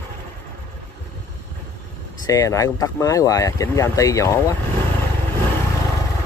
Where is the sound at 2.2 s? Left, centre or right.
Centre.